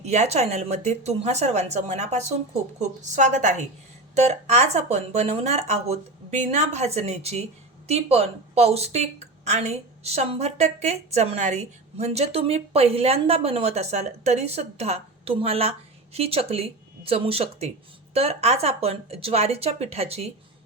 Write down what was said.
या चॅनलमध्ये तुम्हा सर्वांचं मनापासून खूप खूप स्वागत आहे. तर आज आपण बनवणार आहोत बिना भाजणीची, ती पण पौष्टिक आणि 100% जमणारी, म्हणजे तुम्ही पहिल्यांदा बनवत असाल तरीसुद्धा तुम्हाला ही चकली जमू शकते. तर आज आपण ज्वारीच्या पिठाची.